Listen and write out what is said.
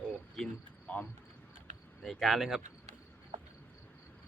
โอ้กินหอม ในการเลยครับ